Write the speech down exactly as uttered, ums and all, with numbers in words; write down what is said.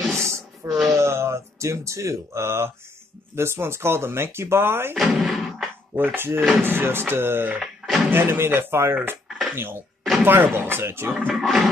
For uh, Doom two. Uh, this one's called the Mancubi, which is just an enemy that fires, you know, fireballs at you.